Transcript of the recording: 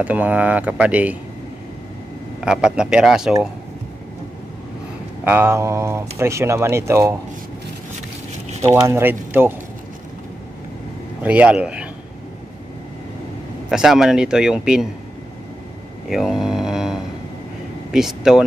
Ito mga kapadi, apat na peraso. Ang presyo naman nito 202 riyal. Kasama na dito yung pin, yung piston.